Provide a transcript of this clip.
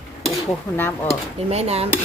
โอ้โหน้ำออก เห็นไหมน้ำ